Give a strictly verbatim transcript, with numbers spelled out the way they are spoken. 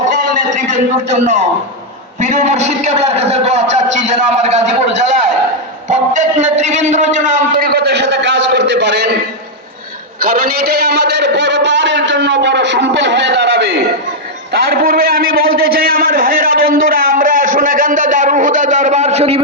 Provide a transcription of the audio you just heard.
সকল নেতৃবৃন্দর জন্য পীর মুর্শিদ কেবলার কাছে দোয়া চাচ্ছি যেন আমার গাজীপুর জেলায় প্রত্যেক নেতৃবৃন্দের জন্য আন্তরিকতার সাথে কাজ করতে পারেন, কারণ এটাই আমাদের বড় পাহাড়ের জন্য বড় সম্পদ হয়ে দাঁড়াবে। তার পূর্বে আমি বলতে চাই, আমার ভাইরা বন্ধুরা, আমরা সোনাকান্দা দারুল হুদা দরবার শরীফ।